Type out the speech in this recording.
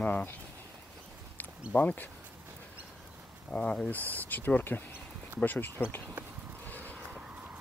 На банк из четверки, большой четверки.